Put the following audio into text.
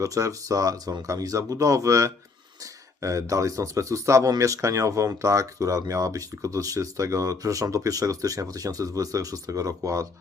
Czerwca, z warunkami zabudowy. Dalej z tą specustawą mieszkaniową, tak, która miała być tylko do 30, przepraszam, do 1 stycznia 2026 roku, a